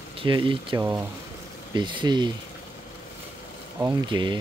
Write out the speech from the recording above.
Thiab ib co pis xij ob nkev.